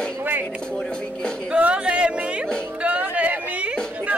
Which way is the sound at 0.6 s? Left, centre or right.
Centre.